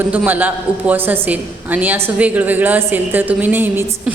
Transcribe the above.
पण तुम्हाला उपवास असेल आणि असं वेगळं वेगळं असेल तर तुम्ही नेहमीच.